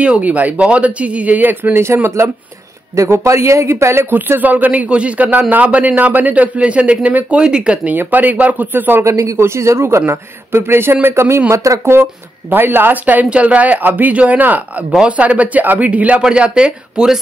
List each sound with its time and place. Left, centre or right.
0.0 s a man's voice: centre; by 4.1 s right
4.1 s a man's voice: right
9.0 s a man's voice: right
11.9 s a man's voice: right; by 17.2 s centre